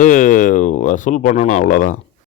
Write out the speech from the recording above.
வசூல் பண்ணணும், அவ்வளோதான்.